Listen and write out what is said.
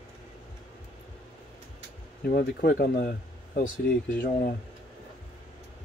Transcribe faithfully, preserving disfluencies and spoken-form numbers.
You wanna be quick on the L C D because you don't wanna